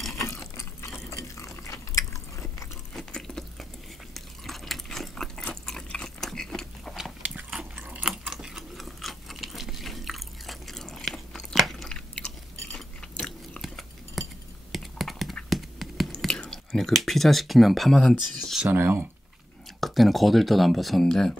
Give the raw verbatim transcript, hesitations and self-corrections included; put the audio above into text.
아니, 그 피자 시키면 파마산 치즈 주잖아요. 그때는 거들떠도 안 봤었는데.